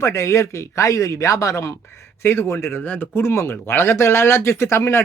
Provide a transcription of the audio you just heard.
இயற்கை காய்கறி வியாபாரம் செய்து கொண்டிருந்த அந்த குடும்பங்கள் உலகத்தில் எல்லாம் ஜஸ்ட் தமிழ்நாடு.